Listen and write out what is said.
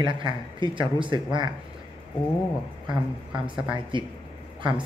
แหละค่ะที่จะรู้สึกว่า โอ้ความสบายจิตความ